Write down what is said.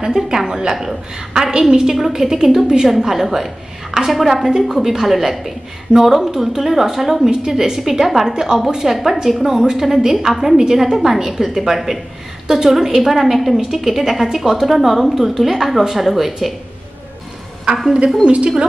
আপনাদের কেমন লাগলো। আর এই মিষ্টিগুলো খেতে কিন্তু ভীষণ ভালো হয়, আশা করি আপনাদের খুবই ভালো লাগবে। নরম তুলতুলে রসালো মিষ্টির রেসিপিটা বাড়িতে অবশ্যই একবার যে কোনো অনুষ্ঠানের দিন আপনার নিজের হাতে বানিয়ে ফেলতে পারবেন। তো চলুন এবার আমি একটা মিষ্টি কেটে দেখাচ্ছি কতটা নরম তুলতুলে আর রসালো হয়েছে। আপনি দেখুন মিষ্টিগুলো।